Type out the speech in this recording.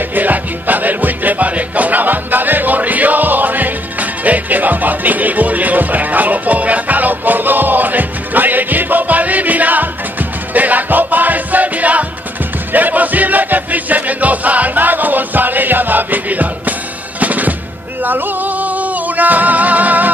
Que la quinta del buitre parezca una banda de gorriones. Es que va Martín y Gulli, hasta los pobres, hasta los cordones. No hay equipo para eliminar de la Copa ese Milán. Y es posible que fiche Mendoza al Mago González y a David Vidal. La luna.